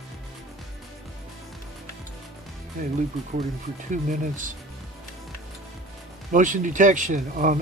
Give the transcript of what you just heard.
Okay, loop recording for 2 minutes. Motion detection on